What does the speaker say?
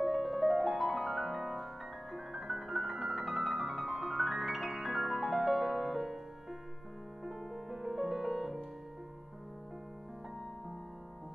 (no speech)